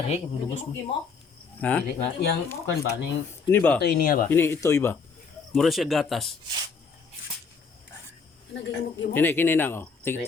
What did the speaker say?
Eh, dugos mo. Ha? Dili nga yang kuan ba ning Ini ba? Ito niya ba? Ini ito iba. Mura siya gatas. Nagagimok-gimok. Kini nang oh.